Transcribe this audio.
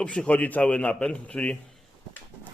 Tu przychodzi cały napęd, czyli